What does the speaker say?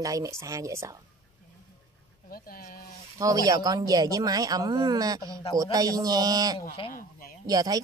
Đây mẹ xa dễ sợ. Thôi bây giờ con về với mái ấm của Ti nha. Giờ thấy.